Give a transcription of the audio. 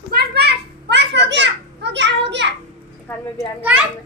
बस बस बस, हो गया, हो गया, हो गया। एखान में बिरान में।